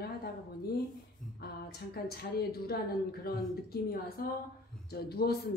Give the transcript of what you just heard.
하다가 보니 잠깐 자리에 누라는 그런 느낌이 와서 누웠습니다.